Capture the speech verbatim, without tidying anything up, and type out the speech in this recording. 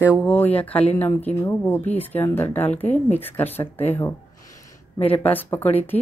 Save हो या खाली नमकीन हो, वो भी इसके अंदर डाल के मिक्स कर सकते हो। मेरे पास पकौड़ी थी।